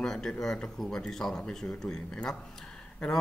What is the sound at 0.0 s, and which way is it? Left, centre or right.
Speech, centre.